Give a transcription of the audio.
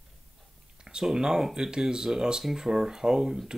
So now it is asking for how to